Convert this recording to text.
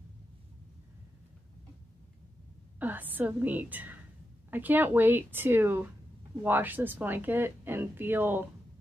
So neat. I can't wait to wash this blanket and feel